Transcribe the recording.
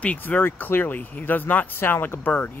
Speaks very clearly. He does not sound like a bird.